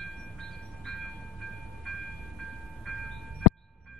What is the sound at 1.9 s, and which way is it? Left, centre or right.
Train, centre.